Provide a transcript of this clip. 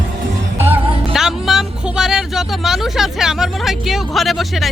দাম্মাম খোবারের যত মানুষ আছে আমার মনে হয় কেউ ঘরে বসে নাই।